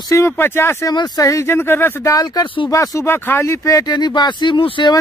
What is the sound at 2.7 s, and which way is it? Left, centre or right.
Speech, left.